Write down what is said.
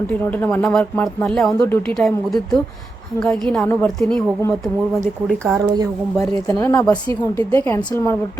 ಹೊಂಟಿವಿ ನೋಡ್ರಿ. ನಮ್ಮ ಅಣ್ಣ ವರ್ಕ್ ಮಾಡ್ತಾನಲ್ಲೇ, ಅವನದು ಡ್ಯೂಟಿ ಟೈಮ್ ಮುಗ್ದಿತ್ತು. ಹಾಗಾಗಿ ನಾನು ಬರ್ತೀನಿ ಹೋಗು ಮತ್ತು ಮೂರು ಮಂದಿ ಕೂಡಿ ಕಾರೊಳಗೆ ಹೋಗೊಂಬರ್ರಿ ಅಂತ. ನಾ ಬಸ್ಸಿಗೆ ಹೊಂಟಿದ್ದೆ, ಕ್ಯಾನ್ಸಲ್ ಮಾಡಿಬಿಟ್ಟು.